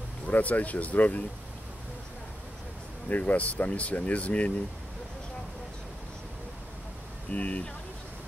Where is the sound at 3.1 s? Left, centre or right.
Left.